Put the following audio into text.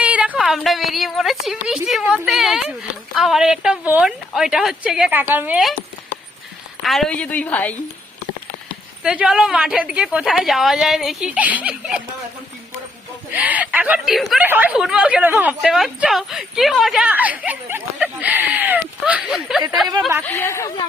এই দেখো, আমরা বেরিয়ে পড়েছি বৃষ্টির মধ্যে। আমার একটা বোন, ওইটা হচ্ছে গিয়ে কাকার মেয়ে, আর ওই যে দুই ভাই। তো চলো মাঠের দিকে কোথায় যাওয়া যায় দেখি। এখন টিম করে সবাই ফুটবল খেলে, ভাবতে পারছো কি মজা। এটা এবার বাকি আছে যে।